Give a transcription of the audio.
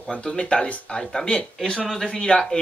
Cuántos metales hay también. Eso nos definirá.